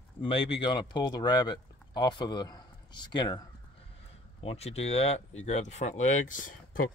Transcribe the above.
Maybe gonna pull the rabbit off of the skinner. Once you do that, you grab the front legs, poke.